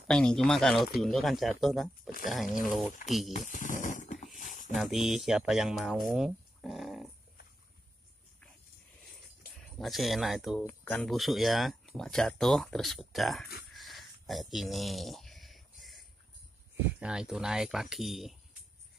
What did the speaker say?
Ini cuma kalau diunduh kan jatuh kan, pecah. Ini logi. Nanti siapa yang mau, nah, masih enak itu, bukan busuk ya, cuma jatuh terus pecah kayak gini. Nah, itu naik lagi.